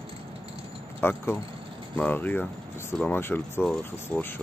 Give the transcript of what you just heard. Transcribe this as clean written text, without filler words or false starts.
עכו, נהריה וסולמה של צוהר, רכס ראש.